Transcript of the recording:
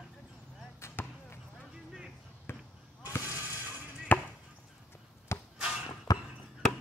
Don't get me. Don't get me.